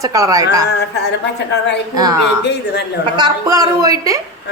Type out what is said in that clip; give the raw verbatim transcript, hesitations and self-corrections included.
കളറായിട്ടാ. ആ, സാധനം പച്ചക്കളറായി കൂടുകയും ചെയ്ത് നല്ലോണം. കറുപ്പ് കളർ പോയിട്ട്.